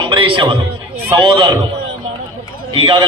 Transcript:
ಅಂಬರೀಶ್ ಅವರು ಸಹೋದರರು ಈಗಾಗಲೇ.